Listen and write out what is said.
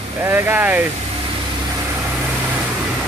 Guys.